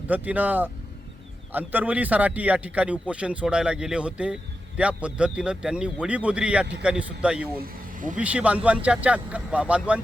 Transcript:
पद्धतीनं अंतरवाली सराटी या ठिकाणी उपोषण सोडायला गेले होते, त्या पद्धतीनं त्यांनी वडीगोद्री या ठिकाणी सुद्धा येऊन ओबीसी बांधवांच्या.